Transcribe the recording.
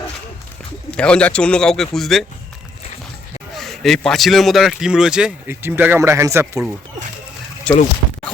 এখন যাচ্ছে অন্য কাউকে খুঁজতে। এই পাঁচিলের মধ্যে একটা টিম রয়েছে, এই টিমটাকে আমরা হ্যান্ডসাপ করবো। চলো।